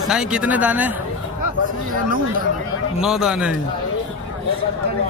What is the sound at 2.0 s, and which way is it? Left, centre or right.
Speech, right.